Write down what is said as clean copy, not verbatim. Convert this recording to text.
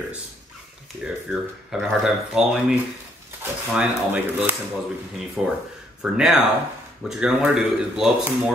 If you're having a hard time following me, that's fine. I'll make it really simple as we continue forward. For now, what you're going to want to do is blow up some more.